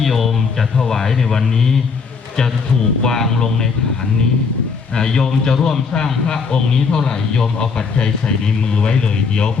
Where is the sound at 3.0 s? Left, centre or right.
Centre.